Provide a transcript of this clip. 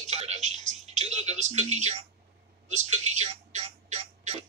Productions. Two logos, cookie jar, cookie jar, jar, jar, jar.